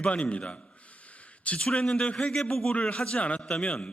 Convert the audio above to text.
위반입니다. 지출했는데 회계보고를 하지 않았다면